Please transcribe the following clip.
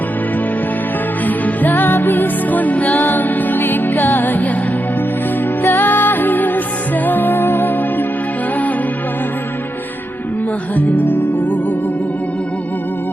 Ay labis ko ng ligaya dahil sa ikaw ay mahal ko.